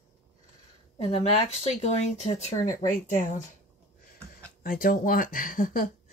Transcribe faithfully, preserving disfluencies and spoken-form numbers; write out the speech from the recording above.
And I'm actually going to turn it right down. I don't want